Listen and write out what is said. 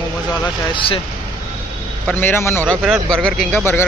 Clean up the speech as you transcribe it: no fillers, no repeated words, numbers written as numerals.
मोमोज वाला शायद से, पर मेरा मन हो रहा फिर बर्गर किंग का बर्गर।